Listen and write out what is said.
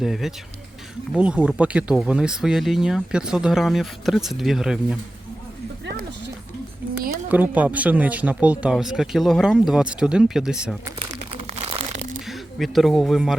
9. Булгур пакетований, своя лінія, 500 грамів, 32 гривні. Крупа пшенична полтавська, кілограм, 21,50. Від торгової марки.